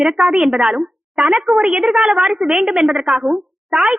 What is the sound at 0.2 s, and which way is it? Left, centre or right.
A woman's voice, right.